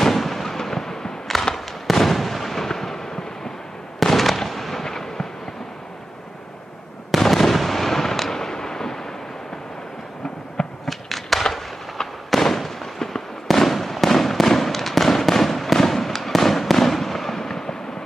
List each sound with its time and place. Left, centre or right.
0.0 s fireworks: centre
4.0 s fireworks: centre
4.8 s fireworks: centre
7.2 s fireworks: centre
10.9 s a sound: centre
12.3 s fireworks: centre
17.4 s fireworks: centre